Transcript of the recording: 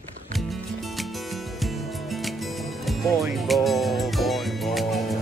Boing ball, boing ball.